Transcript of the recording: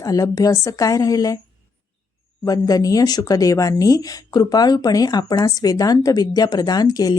अलभ्य असं काय राहिलंय? वंदनीय शुकदेवांनी कृपाळूपणे आपणास वेदांत विद्या प्रदान केली.